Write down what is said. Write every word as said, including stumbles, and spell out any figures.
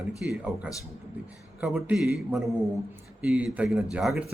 అవకాశం ఉంటుంది. కాబట్టి మనము ఈ తగిన జాగ్రత్త.